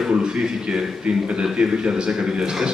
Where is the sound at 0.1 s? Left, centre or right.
Right.